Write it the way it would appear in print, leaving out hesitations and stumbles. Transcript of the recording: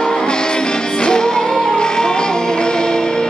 Stay.